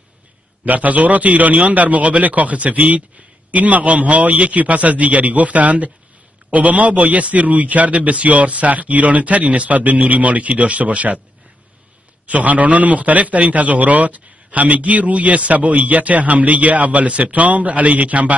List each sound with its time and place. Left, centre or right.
0.7 s a man's voice: right
12.3 s a man's voice: right